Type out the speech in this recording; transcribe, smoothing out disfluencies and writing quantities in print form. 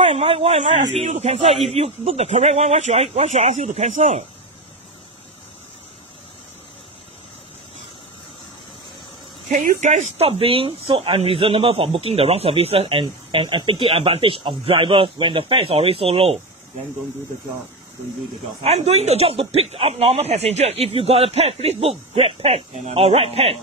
Why am I asking you to cancel? If you book the correct one, why should I ask you to cancel? Can you guys stop being so unreasonable for booking the wrong services and taking advantage of drivers when the fare is already so low? Then don't do the job. Don't do the job. I'm doing the job to pick up normal passenger. If you got a pet, please book Grab Pet or Ride Pet.